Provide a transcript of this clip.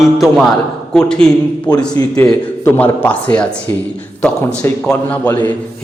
তোমার কঠিন পরিস্থিতিতে তোমার পাশে আছি। তখন সেই কন্যা বলে,